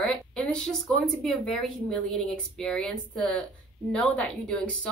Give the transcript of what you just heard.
And it's just going to be a very humiliating experience to know that you're doing so